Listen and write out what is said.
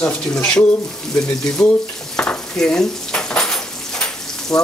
הוספתי לו שום בנדיבות. כן. וואו.